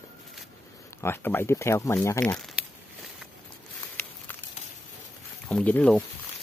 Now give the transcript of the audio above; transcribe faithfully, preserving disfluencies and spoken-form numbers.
Rồi cái bẫy tiếp theo của mình nha cả nhà. Không dính luôn.